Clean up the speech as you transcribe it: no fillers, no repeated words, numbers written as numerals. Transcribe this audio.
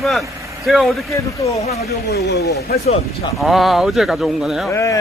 제가 어저께도 또 하나 가져온 거 요거 활선 차. 아, 어제 가져온 거네요. 네.